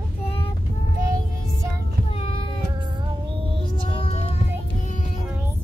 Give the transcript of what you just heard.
Baby shark. Mommy.